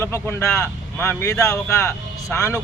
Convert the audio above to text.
కలపకుండా మా మీద ఒక సాను.